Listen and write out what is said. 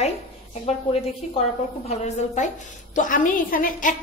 একবার করে দেখি, করার পর খুব ভালো রেজাল্ট পাই। তো আমি এখানে এক